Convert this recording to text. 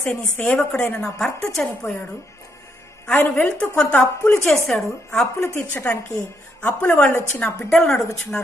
నీ సేవకుడైన నా భర్త చనిపోయాడు. ఆయన వెళ్తూ కొంత అప్పులు చేశాడు. ఆ అప్పులు తీర్చడానికి అప్పుల వాళ్ళు వచ్చి నా బిడ్డలను అడుగుచున్నారు.